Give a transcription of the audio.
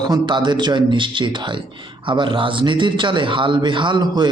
তখন তাদের জয় নিশ্চিত হয়। আবার রাজনীতির চালে হাল বেহাল হয়ে।